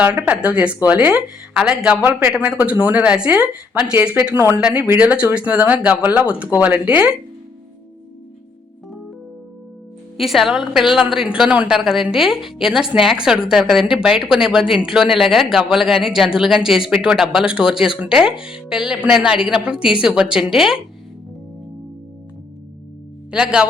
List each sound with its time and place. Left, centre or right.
0.0 s speech: centre
4.4 s speech: right
4.6 s speech: centre
10.2 s a woman's voice: centre
23.3 s speech: centre